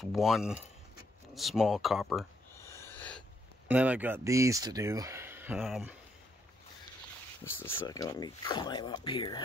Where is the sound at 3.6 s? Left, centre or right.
Centre.